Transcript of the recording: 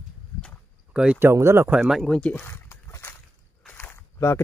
Cây trồng rất là khỏe mạnh quý anh chị. Và cái